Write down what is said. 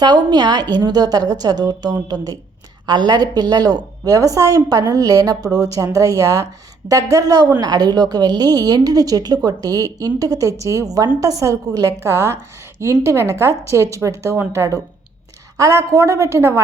సౌమ్య 8వ తరగతి చదువుతూ ఉంటుంది. అల్లరి పిల్లలు. వ్యవసాయం పనులు లేనప్పుడు చంద్రయ్య దగ్గరలో ఉన్న అడవిలోకి వెళ్ళి ఎండిన చెట్లు కొట్టి ఇంటికి తెచ్చి వంట సరుకు లెక్క ఇంటి వెనక చేర్చి పెడుతూ ఉంటాడు. అలా కూడబెట్టిన.